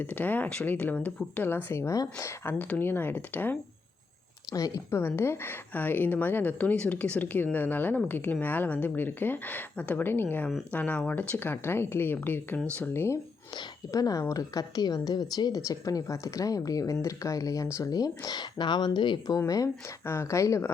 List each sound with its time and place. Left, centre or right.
0.0 s a woman's voice: left
4.5 s a woman's voice: left
4.9 s a woman's voice: left
13.9 s a woman's voice: left
19.5 s a woman's voice: left
20.1 s speech: left